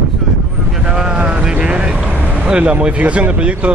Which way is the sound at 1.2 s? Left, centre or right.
Right.